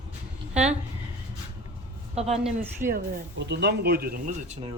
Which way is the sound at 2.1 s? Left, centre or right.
Centre.